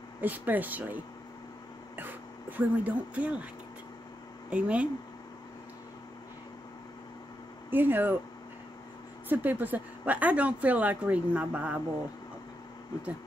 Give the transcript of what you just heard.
Especially when we don't feel like it. Amen? You know, some people say, well, I don't feel like reading my Bible.